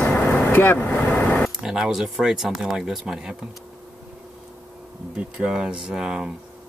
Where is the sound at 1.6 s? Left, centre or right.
Centre.